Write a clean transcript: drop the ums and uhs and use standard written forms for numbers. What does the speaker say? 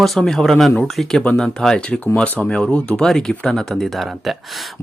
ಕುಮಾರಸ್ವಾಮಿ ಅವರನ್ನ ನೋಡ್ಲಿಕ್ಕೆ ಬಂದಂತಹ ಎಚ್.ಡಿ. ಕುಮಾರಸ್ವಾಮಿ ಅವರು ದುಬಾರಿ ಗಿಫ್ಟ್ ಅನ್ನ ತಂದಿದ್ದಾರಂತೆ.